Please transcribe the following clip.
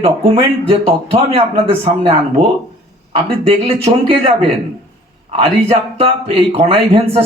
Document, যে তথ্য আমি আপনাদের সামনে আনবো, আপনি দেখলে চমকে যাবেন। আরিজ আফতাব এই কনাইভেন্সের